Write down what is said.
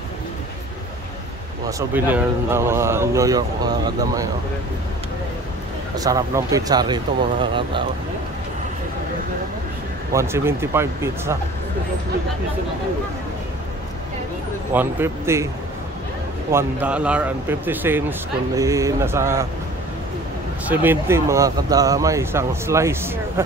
Mga souvenir ng mga New York, mga kadamay. Oh. Masarap ng pizza rito, mga kadamay. 175 pizza. 150, $1.50, kundi nasa 70, mga kadamay, isang slice.